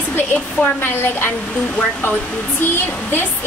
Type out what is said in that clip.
Basically it for my leg and glute workout routine. This